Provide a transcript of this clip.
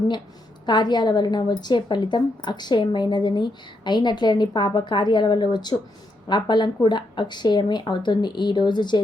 పుణ్య కార్యాల వలన వచ్చే ఫలితం అక్షయమైనదని అయినట్లని పాప కార్యాల వలన వచ్చు ఆ ఫలం కూడా అక్షయమే అవుతుంది. ఈరోజు.